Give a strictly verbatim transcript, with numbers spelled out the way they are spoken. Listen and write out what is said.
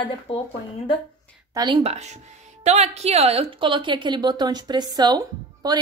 É pouco ainda, tá ali embaixo. Então aqui, ó, eu coloquei aquele botão de pressão, porém